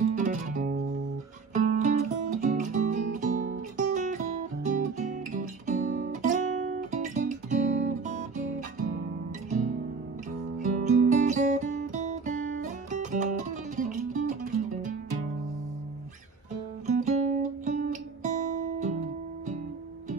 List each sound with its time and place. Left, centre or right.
0.1 s music: right
10.6 s music: right
16.8 s guitar: right